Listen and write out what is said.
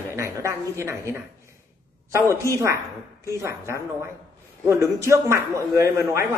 Này nó đang như thế này thế này. Xong rồi thi thoảng dám nói, còn đứng trước mặt mọi người mà nói.